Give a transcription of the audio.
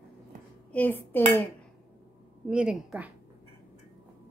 Miren acá.